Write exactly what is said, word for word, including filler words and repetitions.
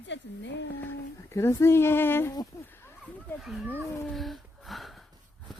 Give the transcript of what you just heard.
진짜 좋네. 그러세요. 진짜 좋네.